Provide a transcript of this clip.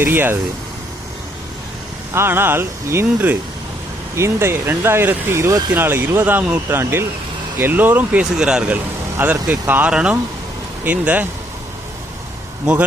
தெரியாது. ஆனால் இன்று இந்த 2024 20ஆம் நூற்றாண்டில் எல்லோரும் பேசுகிறார்கள். அதற்கு காரணம் இந்த.